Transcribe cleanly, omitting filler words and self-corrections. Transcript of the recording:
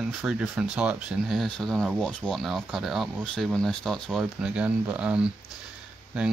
And three different types in here, so I don't know what's what now. I've cut it up. We'll see when they start to open again. But then.